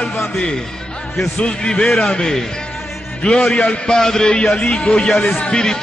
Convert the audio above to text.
Sálvame. Jesús, libérame. Gloria al Padre y al Hijo y al Espíritu.